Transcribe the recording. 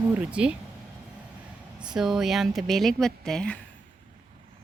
ಊರುಜಿ. So ಯಾಂತ ಬೇಲೆಗೆ ಬತ್ತೆ.